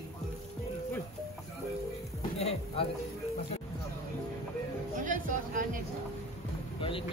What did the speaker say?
Ano yung sauce, honey? Garlic.